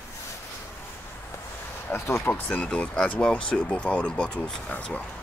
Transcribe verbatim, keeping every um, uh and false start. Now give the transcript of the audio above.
And storage pockets in the doors as well, suitable for holding bottles as well.